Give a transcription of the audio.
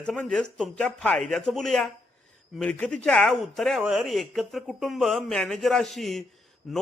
म्हणजेच तुमच्या फायद्याचं बोलूया. मिळकतीच्या उतार्यावर एकत्र कुटुंब मॅनेजर अशी.